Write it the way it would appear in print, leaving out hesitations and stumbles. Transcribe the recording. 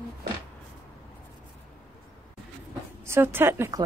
So technically,